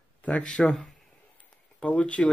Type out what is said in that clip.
Так що получилось.